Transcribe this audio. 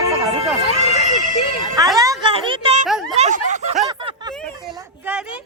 अरे घरी ते घरी.